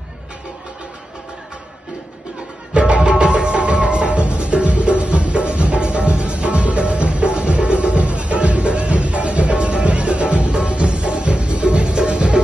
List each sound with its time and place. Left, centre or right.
2.7 s music: right